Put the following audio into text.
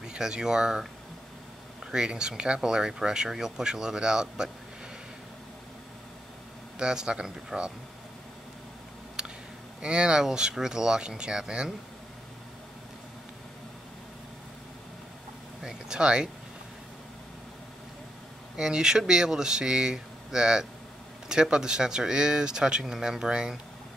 Because you are creating some capillary pressure, you'll push a little bit out, but that's not going to be a problem. And I will screw the locking cap in. Make it tight. And you should be able to see that the tip of the sensor is touching the membrane.